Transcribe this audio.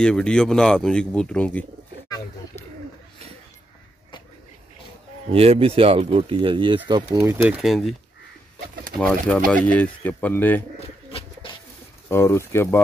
ये वीडियो बना दूँ जी कबूतरों की। ये भी सियालकोटी है, ये इसका पूंछ देखें जी माशाल्लाह, ये इसके पल्ले और उसके बाद।